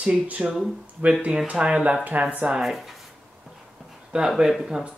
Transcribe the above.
T2 with the entire left-hand side. That way it becomes